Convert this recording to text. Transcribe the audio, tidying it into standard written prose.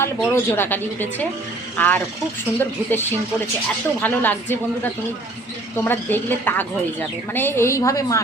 বড় জোড়াকালী উঠেছে আর খুব সুন্দর ভূতের শিং করেছে, এত ভালো লাগছে বন্ধুরা, তোমরা দেখলে তাক হয়ে যাবে। মানে এইভাবে মা।